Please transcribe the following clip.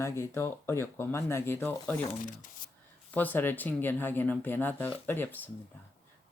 하기도 어렵고 만나기도 어려우며 보살을 친견하기는 배나 더 어렵습니다.